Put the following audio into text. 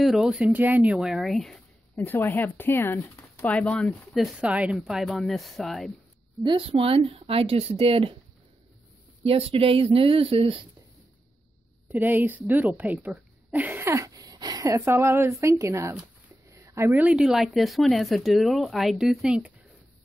Doodles in January, and so I have 10, 5 on this side and 5 on this side. This one I just did yesterday's news is today's doodle paper. That's all I was thinking of. I really do like this one as a doodle. I do think